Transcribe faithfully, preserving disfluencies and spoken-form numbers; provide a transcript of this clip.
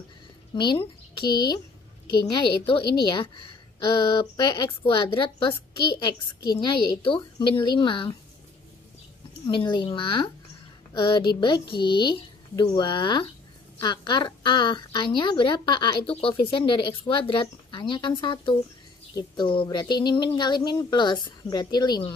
Min Q, Q-nya yaitu ini ya, e, P X kuadrat plus Q X, Q-nya yaitu min lima. Min lima e, dibagi dua akar A. A-nya berapa? A itu koefisien dari X kuadrat, A-nya kan satu gitu. Berarti ini min kali min plus, berarti lima.